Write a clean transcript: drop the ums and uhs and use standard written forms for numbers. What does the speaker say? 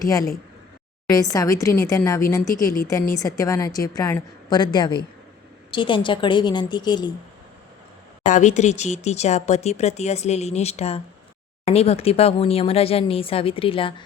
आले. त्यावेळेस सावित्रीने त्यांना विनंती केली, त्यांनी सत्यवानाचे प्राण परत द्यावे अशी त्यांच्याकडे विनंती केली. सावित्रीची तिच्या पतीप्रती असलेली निष्ठा आणि भक्ती पाहून यमराजांनी सावित्रीला.